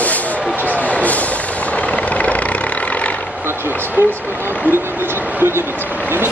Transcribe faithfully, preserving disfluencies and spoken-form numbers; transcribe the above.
Takže z Polska budeme mířit do Německa.